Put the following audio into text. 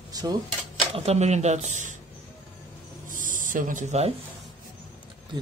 So after measuring that 75, the